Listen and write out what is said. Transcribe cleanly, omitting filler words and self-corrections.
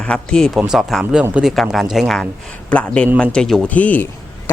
ครับที่ผมสอบถามเรื่องของพฤติกรรมการใช้งาน ประเด็นมันจะอยู่ที่